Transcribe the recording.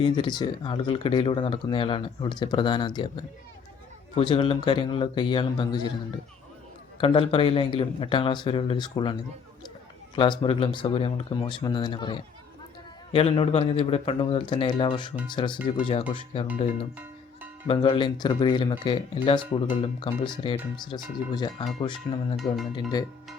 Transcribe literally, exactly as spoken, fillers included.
ധരിച്ച് ആളുകൾക്കിടയിലൂടെ നടക്കുന്നയാളാണ് ഇവിടുത്തെ പ്രധാന അധ്യാപകൻ. പൂജകളിലും കാര്യങ്ങളിലൊക്കെ ഇയാളും പങ്കുചേരുന്നുണ്ട്. കണ്ടാൽ പറയില്ല എങ്കിലും എട്ടാം ക്ലാസ് വരെയുള്ളൊരു സ്കൂളാണിത്. ക്ലാസ് മുറികളും സൗകര്യങ്ങളൊക്കെ മോശമെന്ന് തന്നെ പറയാം. ഇയാൾ എന്നോട് പറഞ്ഞത് ഇവിടെ പണ്ട് മുതൽ തന്നെ എല്ലാ വർഷവും സരസ്വതി പൂജ ആഘോഷിക്കാറുണ്ട് എന്നും ബംഗാളിലെയും ത്രിപുരയിലുമൊക്കെ എല്ലാ സ്കൂളുകളിലും കമ്പൽസറി ആയിട്ടും സരസ്വതി പൂജ ആഘോഷിക്കണമെന്ന ഗവൺമെൻറ്റിൻ്റെ.